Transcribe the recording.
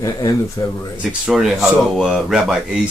End of February. It's extraordinary how Rabbi A.